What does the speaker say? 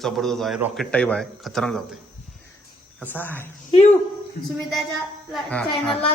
जबरदस्त आहे, rocket type आहे, खतरनाक जाते. कसा आहे? सुमिताच्या चॅनलला.